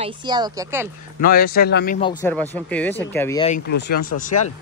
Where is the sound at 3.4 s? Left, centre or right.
Left.